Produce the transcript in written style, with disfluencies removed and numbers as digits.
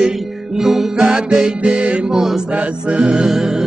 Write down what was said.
nunca dei demonstração.